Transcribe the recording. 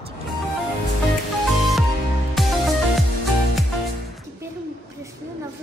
Теперь мы пришли на